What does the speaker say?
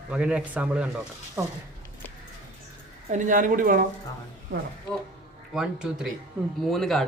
നമുക്കിതിന്റെ example കണ്ടോക്കാം. Okay, അതിന് ഞാനും കൂടി വേണം. വേണം. 1 2 3, മൂന്ന് കാർഡ്.